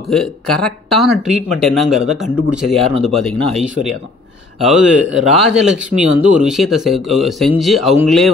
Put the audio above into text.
கரெக்டான ட்ரீட்மெண்ட் என்னங்கிறத கண்டுபிடிச்சது யாருன்னு வந்து பார்த்தீங்கன்னா ஐஸ்வர்யா தான். அதாவது ராஜலக்ஷ்மி வந்து ஒரு விஷயத்தை செஞ்சு அவங்களே.